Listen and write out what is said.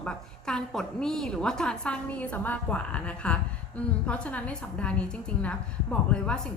แบบการปลดหนี้หรือว่าการสร้างหนี้ซะมากกว่านะคะเพราะฉะนั้นในสัปดาห์นี้จริงๆนะบอกเลยว่าสิ่ง